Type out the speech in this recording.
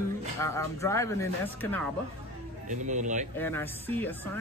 I'm driving in Escanaba. In the moonlight. And I see a sign.